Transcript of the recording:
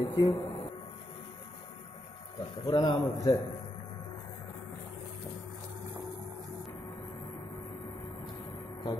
Děti. Tak a voda nám vře. Tak.